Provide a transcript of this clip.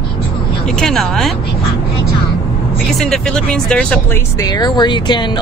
You cannot? Because in the Philippines, there's a place there where you can